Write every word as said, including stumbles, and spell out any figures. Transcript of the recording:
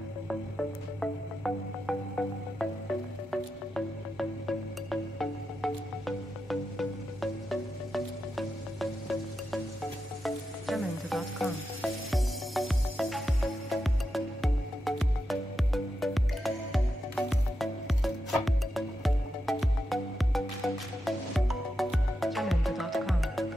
Jamendo dot com. Jamendo dot com.